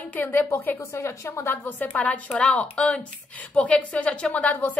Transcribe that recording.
Entender por que que o Senhor já tinha mandado você parar de chorar, ó, antes. Por que que o Senhor já tinha mandado você